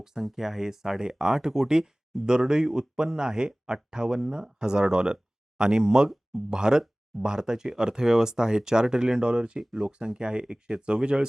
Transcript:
लोकसंख्या आहे 8.5 कोटी, दरडोई उत्पन्न आहे $58,000. आणि मग भारताची अर्थव्यवस्था आहे 4 ट्रिलियन डॉलरची, लोकसंख्या आहे 144.